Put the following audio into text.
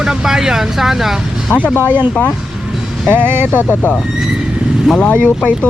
Ng bayan, sana. Ah, sa bayan pa? Eh, ito. Malayo pa ito.